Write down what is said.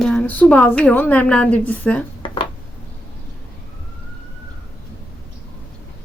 Yani su bazlı yoğun nemlendiricisi.